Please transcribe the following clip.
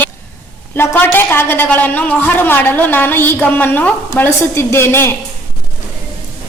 ಲಕೋಟೆ ಕಾಗದಗಳನ್ನು ಮೊಹರು ಮಾಡಲು ನಾನು ಈ ಗಮ್ಮನ್ನು ಬಳಸುತ್ತಿದ್ದೇನೆ.